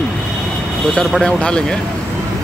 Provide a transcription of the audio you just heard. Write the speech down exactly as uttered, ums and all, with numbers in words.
दो चार फड़ियाँ उठा लेंगे।